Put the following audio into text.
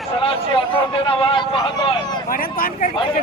क्षणाची आतुरतेनं वाट पाहतोय. आणि.